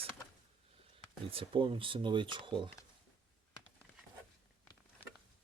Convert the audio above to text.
Дивіться, повністю новий чохол.